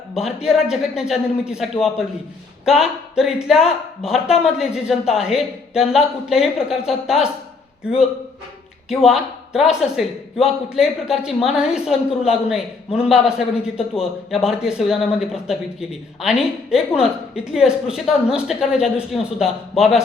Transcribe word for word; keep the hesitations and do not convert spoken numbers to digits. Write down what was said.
भारतीय राज्यघटनेच्या निर्मितीसाठी वापरली. का? तर इथल्या भारतामधले जे जनता आहे त्यांना कुठल्याही प्रकारचा तास किंवा किंवा त्रास असेल किंवा कुठल्याही प्रकारची मानहानी सहन करू लागू नये म्हणून बाबासाहेबांनी ती तत्व या भारतीय संविधानामध्ये प्रस्थापित केली. आणि एकूणच इथली अस्पृश्यता नष्ट करण्याच्या दृष्टीने सुद्धा बाबा.